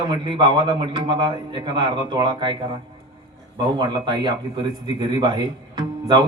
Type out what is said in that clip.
म्हटली, भावाला म्हटली, मला एखादा अर्धा तोळा काय करा. भाऊ म्हटला, ताई, आपली परिस्थिती गरीब आहे, जाऊ.